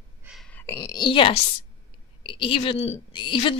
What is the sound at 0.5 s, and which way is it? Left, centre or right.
A woman's voice, left.